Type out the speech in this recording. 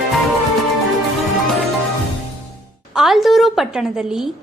ಆಲ್ದೂರು ಪಟ್ಟಣದಲ್ಲಿ.